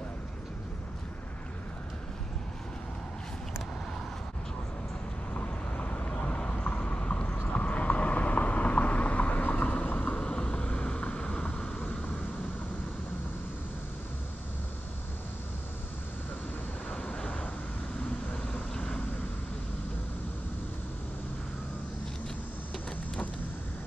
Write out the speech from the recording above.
(no speech)